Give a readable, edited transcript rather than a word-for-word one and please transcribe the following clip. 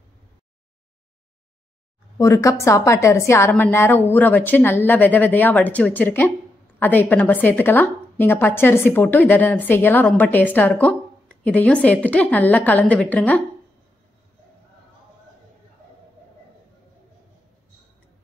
ஒரு கப் சாப்பாட்டு அரிசி அரை மணி நேரம் ஊற வச்சு நல்லா வித விதையாக வடித்து வச்சுருக்கேன். அதை இப்போ நம்ம சேர்த்துக்கலாம். நீங்கள் பச்சை அரிசி போட்டு இதை செய்யலாம், ரொம்ப டேஸ்ட்டாக இருக்கும். இதையும் சேர்த்துட்டு நல்லா கலந்து விட்டுருங்க.